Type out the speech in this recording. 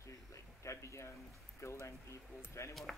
To like Debian, Golang people, to anyone.